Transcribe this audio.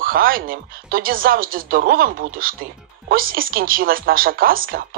Охайним, тоді завжди здоровим будеш ти. Ось і скінчилась наша казка.